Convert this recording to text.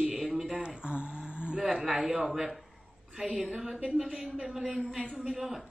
เองไม่ได้ อ๋อ เลือดไหลออกแบบ ใครเห็นก็เฮ้ยเป็นมะเร็งเป็นมะเร็งไงก็ไม่รอด